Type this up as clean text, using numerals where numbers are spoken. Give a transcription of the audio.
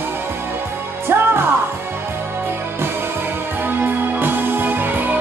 자!